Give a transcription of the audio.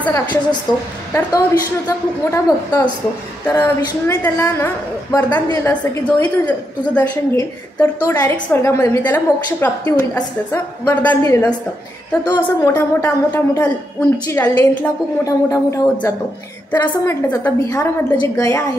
राक्षस असतो, तर तो विष्णूचा खूप मोठा भक्त असतो. तर विष्णूने त्याला ना वरदान दिलेलं असतं की जोही तुझं दर्शन घेईल तर तो डायरेक्ट स्वर्गामध्ये, म्हणजे त्याला मोक्षप्राप्ती होईल असं त्याचं वरदान दिलेलं असतं. तर तो असं मोठा मोठा मोठा मोठा उंचीला लेंथला खूप मोठा मोठा मोठा होत जातो. तर असं म्हटलं जातं बिहारमधलं जे गया आहे.